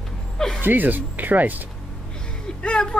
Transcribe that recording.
Jesus Christ. Yeah.